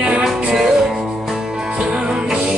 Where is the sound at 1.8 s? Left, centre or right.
Centre.